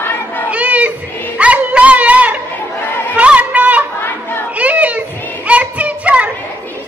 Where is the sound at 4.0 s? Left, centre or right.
Left.